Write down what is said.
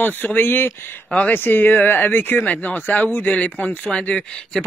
Surveillés. Alors restez avec eux maintenant, c'est à vous de les prendre soin d'eux. C'est